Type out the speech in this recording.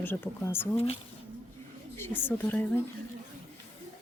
Вже показувала. 600 гривень.